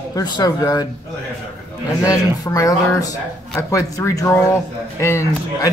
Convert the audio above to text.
They're so good. And then for my others, I played 3 Droll, and I